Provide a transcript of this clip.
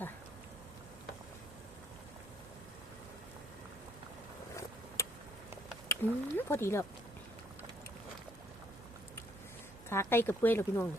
พอดีแล้ว ขาไก่กับเปื่อยแล้วพี่น้อง